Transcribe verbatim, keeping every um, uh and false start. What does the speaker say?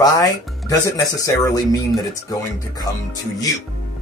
By doesn't necessarily mean that it's going to come to you.